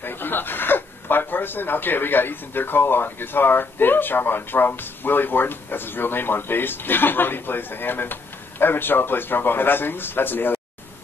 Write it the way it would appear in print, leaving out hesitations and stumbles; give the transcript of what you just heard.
Thank you. By person, okay, we got Ethan Durcola on guitar, David Sharma on drums, Willie Horton, that's his real name, on bass, Jason Brody plays the Hammond, Evan Shaw plays trombone and sings. That's an alien.